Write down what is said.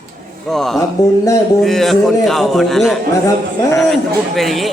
ก็ ทำบุญได้บุญซื้อเลขก็ถูกเลขนะครับมา พูดเป็นอย่างนี้